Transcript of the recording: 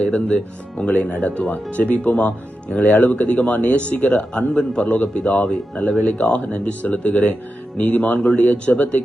இருந்து உங்களை நடத்துவார். ஜெபிப்போமா? எங்களை அளவுக்கு அதிகமாக நேசிக்கிற அன்பின் பரலோக பிதாவே, நல்ல வேளைக்காக நன்றி செலுத்துகிறேன். நீதிமான்களுடைய ஜெபத்தை